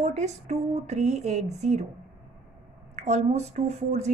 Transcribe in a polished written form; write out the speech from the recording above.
Is 2380, almost 240.